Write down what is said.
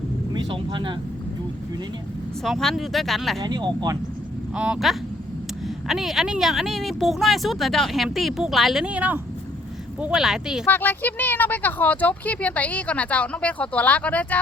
มี 2,000 อ่ะ อยู่ในเนี้ย 2,000 อยู่ตวยกั๋นแหละ แต่อันนี้ออกก่อน อ๋อกะ อันนี้อย่าง อันนี้นี่ปลูกน้อยสุดนะเจ้า แหมตี้ปลูกหลายเลยนี่เนาะ ปลูกไว้หลายตี้ ฝากละคลิปนี้น้องเบสก็ขอจบคลิปเพียงแต่อี้ก่อนนะเจ้า น้องเบสขอตั๋วลาก่อนเด้อเจ้า